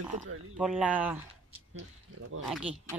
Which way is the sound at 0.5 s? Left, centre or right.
Centre.